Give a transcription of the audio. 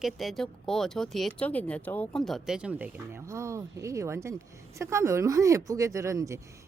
떼줬고 저 뒤에 쪽에 이제 조금 더 떼주면 되겠네요. 아, 이게 완전 색감이 얼마나 예쁘게 들었는지.